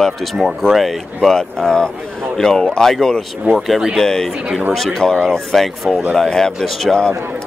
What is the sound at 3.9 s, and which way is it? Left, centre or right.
A man's voice, centre.